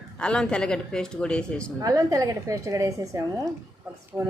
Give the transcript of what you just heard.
అల్లం తెల్లగడ్డ పేస్ట్ కూడా వేసేసింది. అల్లం తెల్లగడ్డ పేస్ట్ కూడా వేసేసాము ఒక స్పూను.